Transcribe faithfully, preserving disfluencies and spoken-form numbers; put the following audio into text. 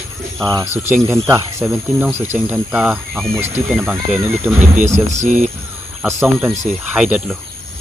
Sucheng Dhenta seventeen nong Sucheng Dhenta ahumusti pen bangke nilitum A P S L C asong pen si hided lo.